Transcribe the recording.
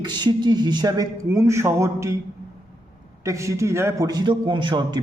City হিসাবে কোন শহরটি, টেক সিটি হিসাবে পরিচিত কোন শহরটি?